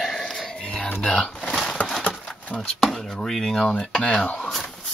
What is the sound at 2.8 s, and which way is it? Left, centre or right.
Speech, centre.